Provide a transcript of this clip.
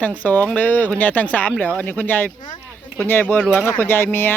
ทั้งสองเด้อ คุณยายทั้งสามแล้ว อันนี้คุณยายบัวหลวงกับคุณยายเมีย